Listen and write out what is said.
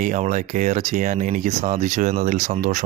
അവളെ കെയർ ചെയ്യാൻ എനിക്ക് സാധിച്ചു എന്നതിൽ സന്തോഷം.